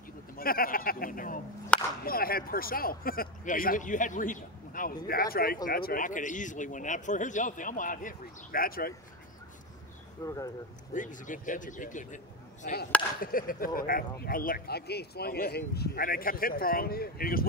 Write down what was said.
You let them other clowns go in there. Well, I had Purcell. Yeah, you had Rita. That's right. That's right. I could have easily won that. Here's the other thing. I'm gonna out hit Rita. That's right. Little guy here. Reed was a good pitcher, but he couldn't hit. Save his life. Oh, yeah. A lick. I can't swing at him shit. And I kept hitting for him, and he goes,